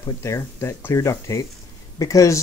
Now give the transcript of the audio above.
Put there, that clear duct tape, because